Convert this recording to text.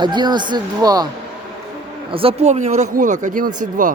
11-2. Запомним рахунок 11-2.